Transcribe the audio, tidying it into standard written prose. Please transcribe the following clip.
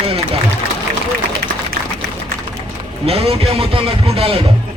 నడుముకే మొత్తం కట్టుకుంటారట.